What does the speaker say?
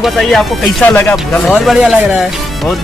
बताइए आपको कैसा लगा? बुरा बहुत बढ़िया लग रहा है। बहुत।